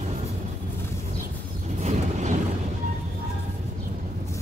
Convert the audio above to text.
(no speech)